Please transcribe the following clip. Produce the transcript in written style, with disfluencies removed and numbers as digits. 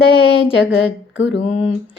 जगद्गुरुं.